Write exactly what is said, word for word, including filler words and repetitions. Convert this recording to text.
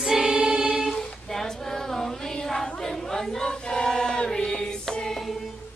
Sing. That will only happen when the fairies sing.